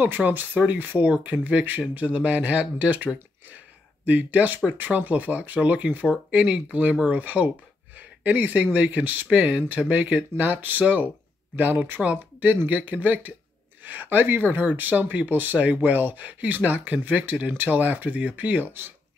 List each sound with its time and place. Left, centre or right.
0.2 s speech: right